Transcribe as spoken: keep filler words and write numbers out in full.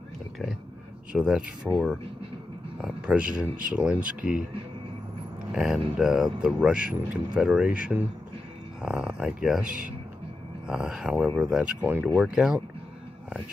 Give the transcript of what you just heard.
Okay, so that's for uh, President Zelensky and uh, the Russian Confederation, uh, I guess. Uh, however that's going to work out. I